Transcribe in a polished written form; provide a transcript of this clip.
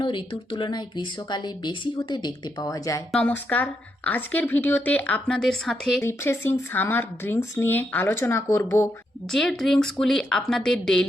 ঋতুর তুলনায় গ্রীষ্মকালে বেশি হতে দেখতে পাওয়া যায়। নমস্কার, আজকের ভিডিওতে আপনাদের সাথে refreshing summer drinks নিয়ে আলোচনা করব, যে ড্রিঙ্কসগুলি আপনাদের ডেইলি